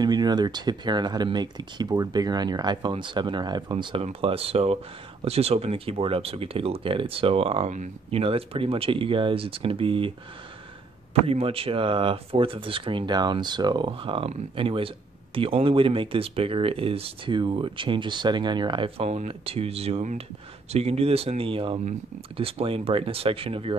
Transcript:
Going to be another tip here on how to make the keyboard bigger on your iPhone 7 or iPhone 7 Plus. So let's just open the keyboard up so we can take a look at it. So, you know, that's pretty much it, you guys. It's going to be pretty much a fourth of the screen down. So anyways, the only way to make this bigger is to change the setting on your iPhone to zoomed. So you can do this in the display and brightness section of your